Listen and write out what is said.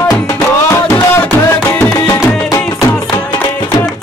लाज रखेगी। मेरी सस्स।